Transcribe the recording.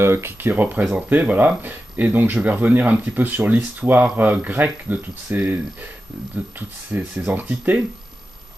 Qui est représentée, voilà. Et donc je vais revenir un petit peu sur l'histoire grecque de toutes ces entités.